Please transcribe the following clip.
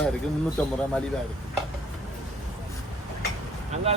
இருக்குது. 350 ரூபா மலிவாக இருக்குது.